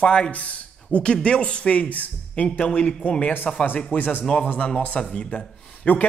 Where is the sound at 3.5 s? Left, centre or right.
Centre.